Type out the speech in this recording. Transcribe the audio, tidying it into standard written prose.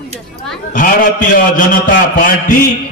Bharatiya Janata party.